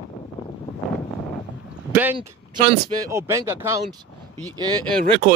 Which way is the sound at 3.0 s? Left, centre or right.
Centre.